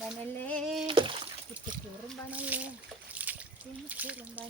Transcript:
കുറുമ്പനല്ലേ, കുറുമ്പനല്ലേ, കുറുമ്പനല്ലേ.